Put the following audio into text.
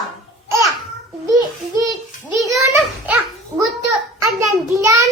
Ya, di sana ya, butuh ada di.